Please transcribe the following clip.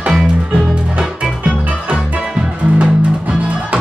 (no speech)